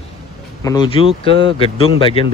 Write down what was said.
Menuju ke gedung bagian.